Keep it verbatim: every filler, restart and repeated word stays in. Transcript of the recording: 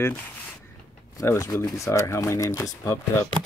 That was really bizarre how my name just popped up.